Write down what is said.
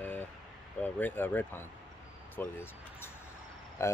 Red pine. That's what it is.